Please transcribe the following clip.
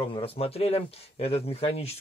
Рассмотрели этот механический.